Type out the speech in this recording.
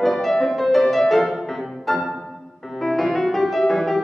(no speech)